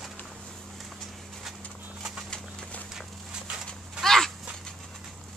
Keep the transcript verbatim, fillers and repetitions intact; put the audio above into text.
Ah!